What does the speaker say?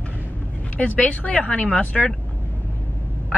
It's basically a honey mustard.